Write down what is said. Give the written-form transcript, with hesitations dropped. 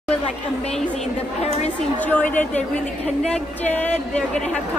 Was like amazing. The parents enjoyed it. They really connected. They're gonna have